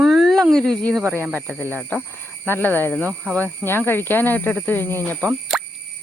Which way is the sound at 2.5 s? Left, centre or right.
Left.